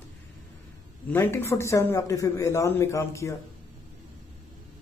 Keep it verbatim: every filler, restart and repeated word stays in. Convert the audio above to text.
Nineteen forty seven में आपने film ऐलान में काम किया।